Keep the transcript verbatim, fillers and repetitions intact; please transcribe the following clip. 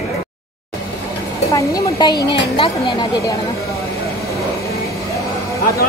പഞ്ഞിമുട്ടായി ഇങ്ങനെ ഉണ്ടാക്കുന്ന ഞാൻ ആദ്യമായിട്ട് കാണുന്നു.